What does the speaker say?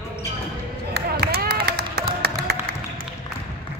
Yeah, Matt.